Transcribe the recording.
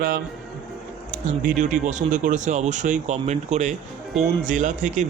ভিডিওটি পছন্দ করেছে অবশ্যই কমেন্ট করে কোন জেলা থেকে।